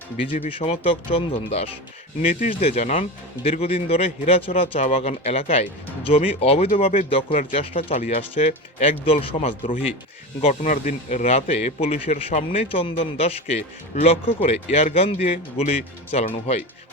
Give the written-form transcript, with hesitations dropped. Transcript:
BJP সমর্থক চন্দন দাস। নীতিশ দে জানান, দীর্ঘদিন ধরে হীরাছড়া চা বাগান এলাকায় জমি অবৈধভাবে দখলের চেষ্টা চালিয়ে আসছে একদল সমাজদ্রোহী। ঘটনার দিন রাতে পুলিশের সামনে চন্দন দাসকে লক্ষ্য করে এয়ারগান দিয়ে গুলি চালানো হয়।